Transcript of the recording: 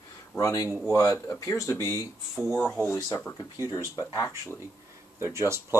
Running what appears to be four wholly separate computers, but actually they're just plugged.